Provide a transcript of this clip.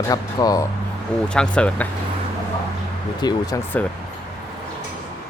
ครับก็อู่ช่างเสิร์ชนะ อยู่ที่อู่ช่างเสิร์ช